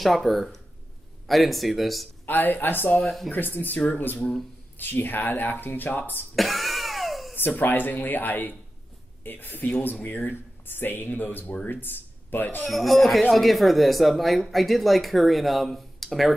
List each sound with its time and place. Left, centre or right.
0.0 s speech: centre
2.2 s speech: left
3.0 s speech: centre
3.3 s speech: left
6.3 s cough: centre
7.3 s speech: left
12.6 s speech: centre